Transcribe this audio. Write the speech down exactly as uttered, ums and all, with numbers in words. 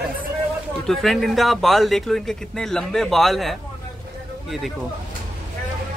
तो फ्रेंड इनका आप बाल देख लो, इनके कितने लंबे बाल हैं, ये देखो।